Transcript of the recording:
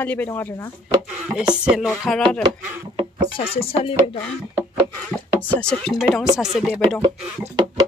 सालिबाय दं आरोना, एसेल'थार आरो। सासे सालिबाय दं, सासे फिनबाय दं, सासे देबाय दं।